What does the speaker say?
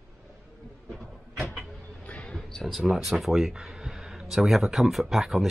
Turn some lights on for you. So we have a comfort pack on this.